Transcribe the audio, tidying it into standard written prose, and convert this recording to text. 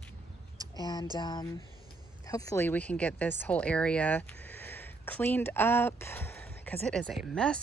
And hopefully we can get this whole area cleaned up because it is a mess.